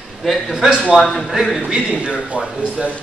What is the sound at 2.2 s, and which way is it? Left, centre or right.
Speech, right.